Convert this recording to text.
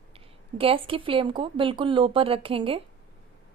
Gas की flame को बिल्कुल लो पर रखेंगे।